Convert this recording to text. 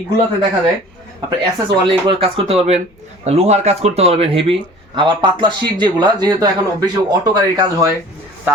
এগুলোতে দেখা যায় আপনি এসএস ওয়ালে কাজ করতে পারবেন, লোহার কাজ করতে পারবেন হেভি। আবার পাতলা শীট যেগুলা, যেহেতু এখন বেশি অটো গাড়ির কাজ হয়।